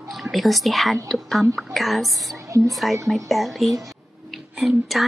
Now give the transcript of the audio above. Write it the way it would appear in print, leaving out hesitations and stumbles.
because they had to pump gas inside my belly. And